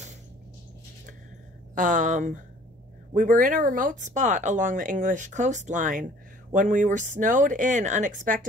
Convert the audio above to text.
We were in a remote spot along the English coastline when we were snowed in unexpectedly.